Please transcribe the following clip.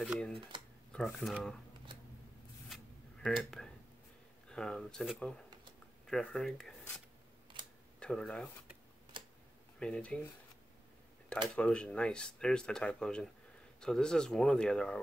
Obsidian, Croconaw, Mareep, Cyndaquil, Girafarig, Totodile, Mantine, Typhlosion. Nice. There's the Typhlosion. So this is one of the other artworks.